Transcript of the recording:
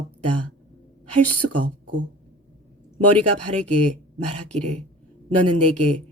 없다 할 수가 없고 머리가 발에게 말하기를 너는 내게